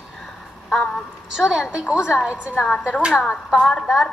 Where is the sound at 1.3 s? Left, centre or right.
Centre.